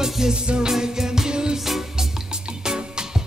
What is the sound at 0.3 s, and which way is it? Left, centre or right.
Music, right.